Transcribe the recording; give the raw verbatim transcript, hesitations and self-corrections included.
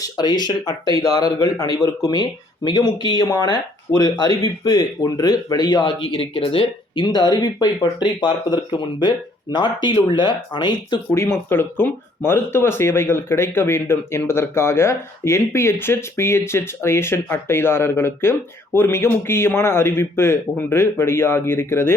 Ration அட்டைதாரர்கள் அனைவருக்குமே மிக முக்கியமான ஒரு அறிவிப்பு ஒன்று வெளியாகி இருக்கிறது. இந்த அறிவிப்பை பற்றி பார்ப்பதற்கு முன்பு, நாட்டில் உள்ள அனைத்து குடிமக்களுக்கும் மருத்துவ சேவைகள் கிடைக்க வேண்டும் என்பதற்காக என்பிஹெச்ஹெச், பிஹெச்ஹெச் ரேஷன் அட்டைதாரர்களுக்கு ஒரு மிக முக்கியமான அறிவிப்பு ஒன்று வெளியாகி இருக்கிறது.